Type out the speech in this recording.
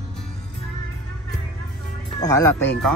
Có phải là tiền có.